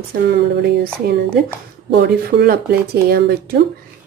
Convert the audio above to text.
നമ്മളിവിടെ യൂസ് ചെയ്യുന്നത്. Body full apply ചെയ്യാൻ പറ്റും.